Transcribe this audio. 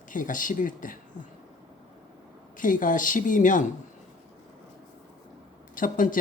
K가 10일 때. K가 10이면 첫 번째.